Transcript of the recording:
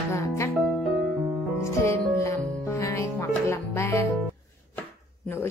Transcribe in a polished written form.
Và cắt thêm làm 2 hoặc làm 3 nửa.